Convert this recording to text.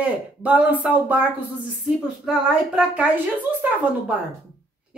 balançar o barco dos discípulos para lá e para cá. E Jesus estava no barco.